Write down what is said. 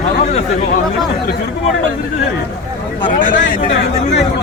അതാണ് രസം. തൃശ്ശൂർക്ക് പോകണം മത്സരിച്ച് ശരി.